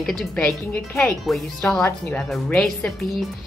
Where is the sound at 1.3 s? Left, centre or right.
Centre.